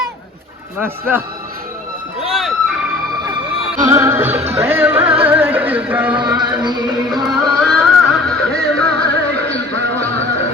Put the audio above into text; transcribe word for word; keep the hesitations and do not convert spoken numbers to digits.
मस्त.